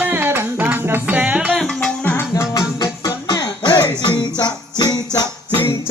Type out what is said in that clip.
ரெண்டாங்க சேலை மூணாங்க வாங்க சொன்ன. சிஞ்சா சிஞ்சா.